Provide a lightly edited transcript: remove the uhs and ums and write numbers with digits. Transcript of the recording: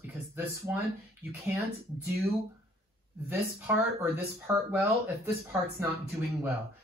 Because this one, you can't do this part or this part well if this part's not doing well.